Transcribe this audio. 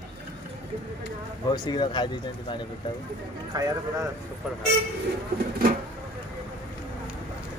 ବହୁତ ଶୀଘ୍ର ଖାଇ ଦେଇଛନ୍ତି ପାଣି ପିଠାକୁ। ଖାଇବାରେ ପୁରା ସୁପର ଖାଇବା।